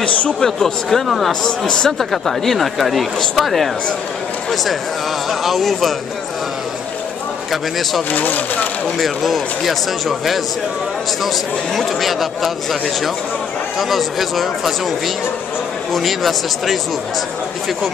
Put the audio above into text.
Super Toscano em Santa Catarina, Cari, que história é essa? Pois é, a uva a Cabernet Sauvignon, o Merlot e a Sangiovese estão muito bem adaptadas à região. Então nós resolvemos fazer um vinho unindo essas três uvas. E ficou